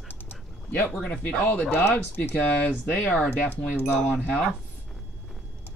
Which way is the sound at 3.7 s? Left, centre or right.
Left.